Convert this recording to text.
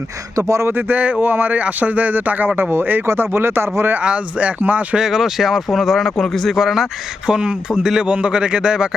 তো পরবর্তীতে ও আমার এই আশ্বাস দেয় যে টাকা পাঠাবো, এই কথা বলে তারপরে আজ এক মাস হয়ে গেল সে আমার ফোনও ধরে না, কোনো কিছুই করে না, ফোন ফোন দিলে বন্ধ করে রেখে দেয় বা।